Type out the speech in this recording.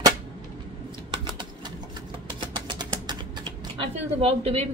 I feel they walked away.